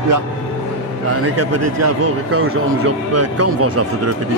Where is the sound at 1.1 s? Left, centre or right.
Right.